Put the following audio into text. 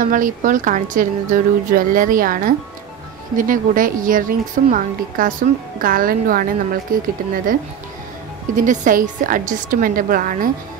നമ്മളിപ്പോൾ കാണിച്ചു തരുന്നത് ഒരു ജ്വല്ലറിയാണ്. ഇതിന്റെ കൂടെ ഇയർ റിങ്സും മാങ്ടിക്കാസും ഗാർലൻഡുമാണ് നമ്മൾക്ക് കിട്ടുന്നത്. ഇതിന്റെ സൈസ് അഡ്ജസ്റ്റ്മെൻറ്റബിൾ ആണ്.